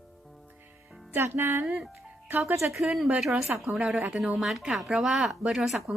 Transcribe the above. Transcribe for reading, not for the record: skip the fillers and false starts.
จากนั้นเขาก็จะขึ้นเบอร์โทรศัพท์ของเราโดยอัตโนมัติค่ะ เพราะว่าเบอร์โทรศัพท์ของ